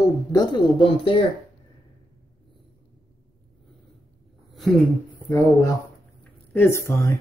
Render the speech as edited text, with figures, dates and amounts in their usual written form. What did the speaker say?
Another little bump there. Oh well, it's fine.